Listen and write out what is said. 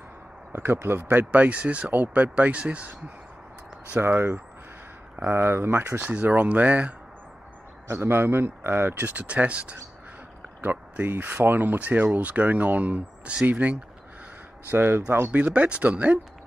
A couple of bed bases, old bed bases. So the mattresses are on there at the moment, just to test. Got the final materials going on this evening. So that'll be the beds done then.